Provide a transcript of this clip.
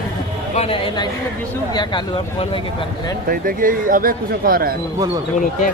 कौन है? एनआईटी में विशु क्या कालू और पवन भाई के गर्लफ्रेंड। तो देखिए अबे कुछ कह रहा है। बोल बोल बोलो क्या।